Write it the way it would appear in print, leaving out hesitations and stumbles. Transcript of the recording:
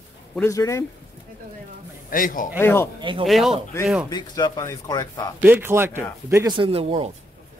What is your name? Eiho. Eiho. Eiho. Eiho. Big Japanese collector. Big collector. Yeah. The biggest in the world.